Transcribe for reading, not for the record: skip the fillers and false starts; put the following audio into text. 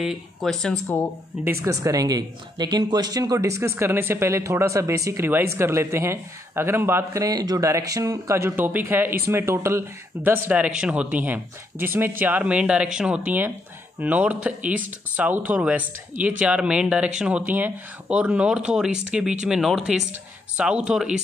Questions को discuss करेंगे। लेकिन क्वेश्चन को डिस्कस करने से पहले थोड़ा सा बेसिक रिवाइज कर लेते हैं। अगर हम बात करें जो डायरेक्शन का जो टॉपिक है, इसमें टोटल 10 डायरेक्शन होती हैं, जिसमें 4 मेन डायरेक्शन होती हैं, north, east, south और वेस्ट। ये 4 मेन डायरेक्शन होती हैं और नॉर्थ और ईस्ट के बीच में north east, south और ईस्ट।